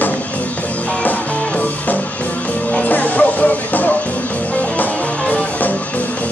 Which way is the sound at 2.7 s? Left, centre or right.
Left.